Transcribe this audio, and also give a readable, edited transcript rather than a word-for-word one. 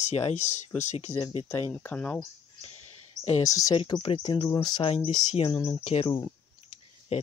Se você quiser ver, tá aí no canal. É essa série que eu pretendo lançar ainda esse ano. Não quero.